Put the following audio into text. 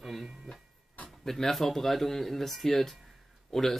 Wird mehr Vorbereitungen investiert oder